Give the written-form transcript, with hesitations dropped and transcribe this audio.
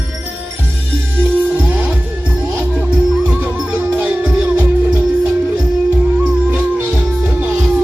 สาธุสาธุนิยมลึกใจมาเรียมรับประนมสักเรียก เรียกเมียงเสมา